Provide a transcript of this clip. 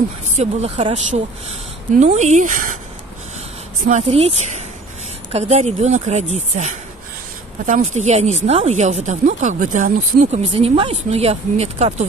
Все было хорошо. Ну и смотреть, когда ребенок родится. Потому что я не знала, я уже давно как бы, да, ну, с внуками занимаюсь, но я в медкарту.